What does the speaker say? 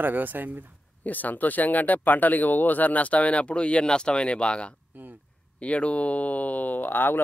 వ్యవసాయం మీద? ఇక సంతోషంగా అంటే పంటలు ఇక ఒక్కోసారి నష్టమైనప్పుడు ఈ ఏడు నష్టమైనాయి బాగా. ఈ ఏడు ఆవుల.